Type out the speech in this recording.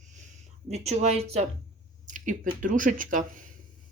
Відчувається і петрушечка.